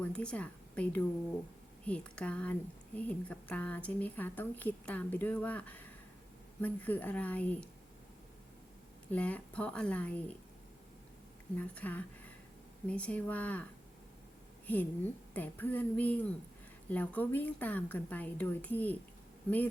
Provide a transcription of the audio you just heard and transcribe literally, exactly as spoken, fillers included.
วรที่จะไปดูเหตุการณ์ให้เห็นกับตาใช่ไหมคะ ต้องคิดตามไปด้วยว่ามันคืออะไร และเพราะอะไรนะคะ ไม่ใช่ว่าเห็นแต่เพื่อนวิ่ง แล้วก็วิ่งตามกันไปโดยที่ไม่